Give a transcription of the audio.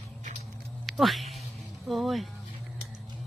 โอ้ย โอ้ย